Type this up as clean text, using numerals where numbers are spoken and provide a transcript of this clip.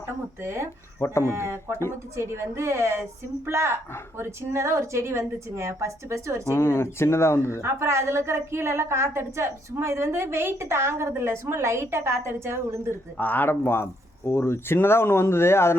கொட்டமுத்து. கொட்டமுத்து. கொட்டமுத்து செடி வந்து சிம்பிளா ஒரு சின்னதா ஒரு செடி வந்துச்சுங்க. ஃபர்ஸ்ட் ஃபர்ஸ்ட் ஒரு செடி வந்துச்சு. சின்னதாக வந்தது. அப்புறம் அதுல இருக்கிற கீழே எல்லாம் காத்தடிச்சா சும்மா இது வந்து வெயிட் தாங்கறது இல்ல, சும்மா லைட்டா காத்தடிச்சாவே விழுந்துருது. ஆரம்பம் ஒரு சின்னதாக ஒன்று வந்தது. அதை.